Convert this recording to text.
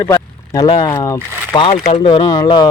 நல்லா பால் கலந்து வரும். நல்லா.